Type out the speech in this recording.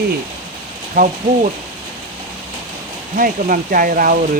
เขาพูด ให้กำลังใจเราหรือ